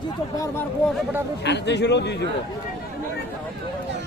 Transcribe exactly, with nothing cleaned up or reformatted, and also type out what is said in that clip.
সাড়ে তেইশ হলেও দিয়ে দেবো।